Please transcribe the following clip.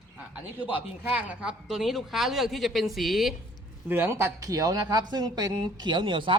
อันนี้คือเบาะพิงข้างนะครับ ตัวนี้ลูกค้าเลือกที่จะเป็นสีเหลืองตัดเขียวนะครับ ซึ่งเป็นเขียวเหนียวซับ